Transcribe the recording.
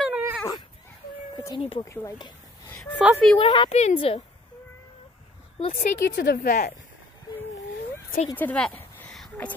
Pretend you broke your leg. Fluffy, what happened? Let's take you to the vet. Let's take you to the vet. I